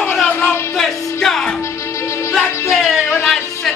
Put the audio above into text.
Governor of the sky. That day when I said.